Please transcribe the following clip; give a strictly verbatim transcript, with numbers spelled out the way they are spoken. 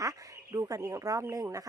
ดูกันอีกรอบหนึ่งนะคะ